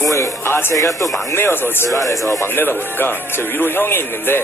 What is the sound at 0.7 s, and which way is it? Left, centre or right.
Speech, left.